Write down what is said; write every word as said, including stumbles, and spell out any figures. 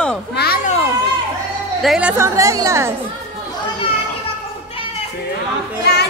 Mano. Reglas son reglas.